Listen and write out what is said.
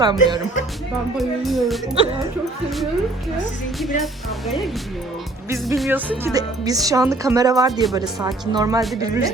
Sanmıyorum. Ben bayılıyorum. O kadar çok seviyorum ki. Sizinki biraz kavgaya gidiyor. Biz bilmiyorsun ki de biz şu anda kamera var diye böyle sakin. Normalde birbirimizi